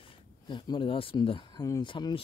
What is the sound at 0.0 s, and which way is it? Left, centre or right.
Speech, centre.